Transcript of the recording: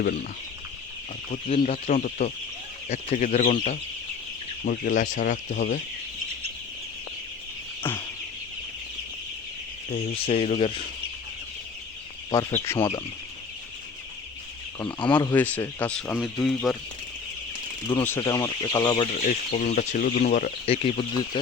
দেবেন না। আর প্রতিদিন রাত্রে অন্তত 1 থেকে 1.5 ঘন্টা মুরগিকে লাইট ছাড়া রাখতে হবে। এই হচ্ছে এই রোগের পারফেক্ট সমাধান। কারণ আমার হয়েছে কাজ, আমি দুইবার দুনো সেটে আমার কালার বার্ডের এই প্রবলেমটা ছিল, দুবার একই পদ্ধতিতে।